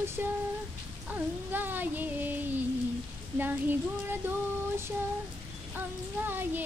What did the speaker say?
अंगा येई, नाही गुण दोष अंगा.